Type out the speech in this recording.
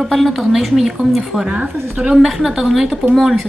Πάλι να το αγνοήσουμε για ακόμη μια φορά. Θα σας το λέω μέχρι να το αγνοείτε από μόνοι σας.